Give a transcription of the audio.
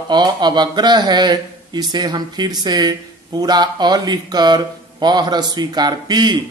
अ अवग्रह है, इसे हम फिर से पूरा अ लिखकर प ह्रस्वीकार पी।